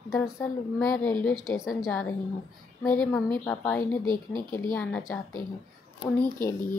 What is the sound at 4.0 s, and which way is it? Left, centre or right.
Speech, centre.